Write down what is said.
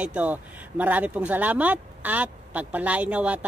Ito. Marami pong salamat at pagpalain nawa.